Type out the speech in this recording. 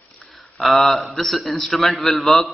This instrument will work.